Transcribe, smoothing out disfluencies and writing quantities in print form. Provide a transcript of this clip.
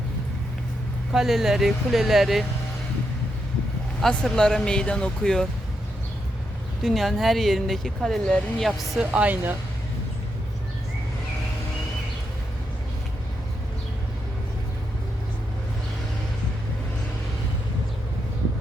Kaleleri, kuleleri asırlara meydan okuyor. Dünyanın her yerindeki kalelerin yapısı aynı.